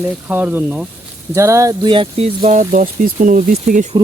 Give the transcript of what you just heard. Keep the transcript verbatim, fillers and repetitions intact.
খাওয়ার জন্য। যারা দুই এক পিস বা দশ পিস পনেরো পিস থেকে শুরু।